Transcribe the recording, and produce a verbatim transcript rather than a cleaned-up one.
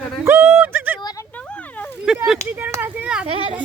ভিতর মাঝে।